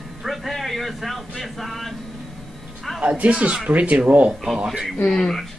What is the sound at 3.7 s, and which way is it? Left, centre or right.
Speech, right.